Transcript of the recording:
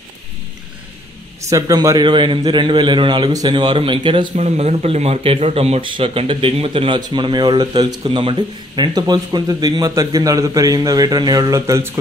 September 28, 2024 శనివారం. ఇంకేరోజు మనం మదనపల్లి మార్కెట్లో టమోటా స్టాక్ అంటే దిగుమతులు వచ్చి మనం ఏ వాళ్ళు తెలుసుకుందామండి. రెండుతో పోల్చుకుంటే దిగుమతి తగ్గిందా లేదా పెరిగిందా వేటని ఏళ్ళలో తెలుసుకుందాం.